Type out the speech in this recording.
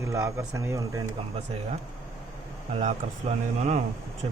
Lockers అనేవి ఉంటాయండి కంపల్సరీగా. ఆ లాకర్స్లో అనేది మనం.